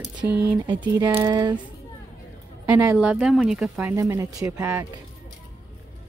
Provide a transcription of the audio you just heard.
Adidas. And I love them when you can find them in a 2-pack.